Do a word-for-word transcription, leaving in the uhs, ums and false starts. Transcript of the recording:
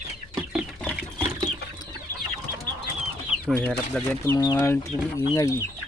Mahirap lagyan itong mga ingay.